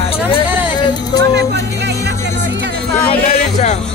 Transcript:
Yo me podría ir hasta la orilla de Ay.